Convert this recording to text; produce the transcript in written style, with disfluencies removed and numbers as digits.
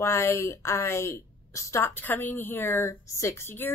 Why I stopped coming here 6 years.